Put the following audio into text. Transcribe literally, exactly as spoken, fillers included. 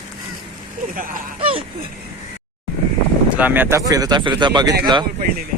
तर आम्ही आता फिरता फिरता बघितलं.